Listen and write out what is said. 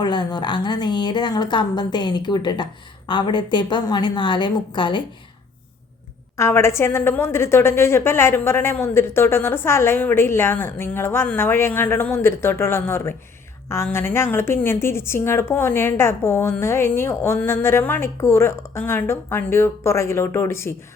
ഉള്ളതെന്ന് പറഞ്ഞു. അങ്ങനെ നേരെ ഞങ്ങൾ കമ്പം തേനിക്ക് വിട്ടിട്ടാ. അവിടെ എത്തിയപ്പം മണി 4:45. അവിടെ ചെന്നിട്ട് മുന്തിരിത്തോട്ടം ചോദിച്ചപ്പോൾ എല്ലാവരും പറയണേ മുന്തിരിത്തോട്ടം എന്ന് പറഞ്ഞ സ്ഥലം ഇവിടെ ഇല്ലാന്ന്, നിങ്ങൾ വന്ന വഴി എങ്ങാണ്ടാണ് മുന്തിരിത്തോട്ടം ഉള്ളതെന്ന് പറഞ്ഞു. അങ്ങനെ ഞങ്ങൾ പിന്നെയും തിരിച്ചിങ്ങോട്ട് പോനേണ്ട. പോന്ന് കഴിഞ്ഞ് 1.5 മണിക്കൂർ എങ്ങാണ്ടും വണ്ടി പുറകിലോട്ട് ഓടിച്ച്.